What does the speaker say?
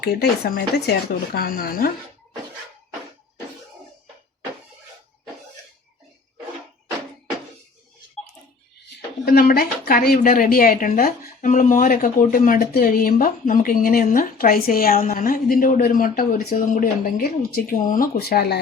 നോക്കിയിട്ട് ഈ സമയത്ത് ചേർത്ത് കൊടുക്കാവുന്നതാണ്. അപ്പം നമ്മുടെ കറി ഇവിടെ റെഡി ആയിട്ടുണ്ട്. നമ്മൾ മോരൊക്കെ കൂട്ടി മടുത്ത് കഴിയുമ്പോൾ നമുക്കിങ്ങനെയൊന്ന് ട്രൈ ചെയ്യാവുന്നതാണ്. ഇതിന്റെ കൂടെ ഒരു മുട്ട പൊരിച്ചതും കൂടി ഉണ്ടെങ്കിൽ ഉച്ചയ്ക്ക് ഊണ് കുശാലായി.